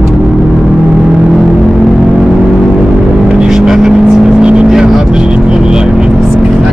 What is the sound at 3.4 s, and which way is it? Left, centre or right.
Vehicle, centre.